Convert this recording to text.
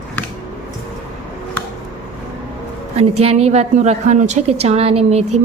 અને ધ્યાન એ વાતનું રાખવાનું છે કે ચણા અને મેથી.